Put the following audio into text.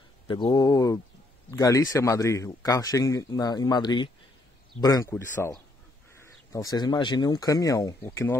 Pegou Galícia, Madrid. O carro chega em Madrid branco de sal. Então vocês imaginem um caminhão, o que não.